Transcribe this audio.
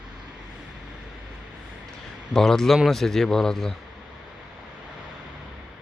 Bağladılar mı lan sedye? Bağladılar.